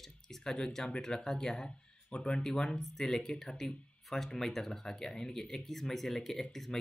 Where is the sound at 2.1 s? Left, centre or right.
Centre.